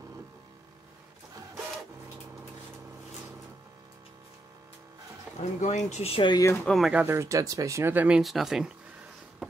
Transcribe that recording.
I'm going to show you, oh my God, there's dead space. You know what that means? Nothing.